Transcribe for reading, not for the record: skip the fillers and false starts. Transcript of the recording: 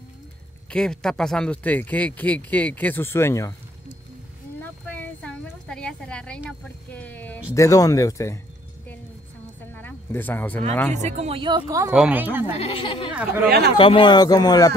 ¿Qué está pasando usted? ¿Qué es su sueño? No, pues a mí me gustaría ser la reina porque... ¿De dónde usted? Del San José el Naranjo. De San José el Naranjo. Quiere ser como yo, ¿cómo? ¿Cómo? Reina también. Como la